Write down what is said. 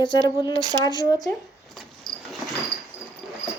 Я зараз буду насаджувати.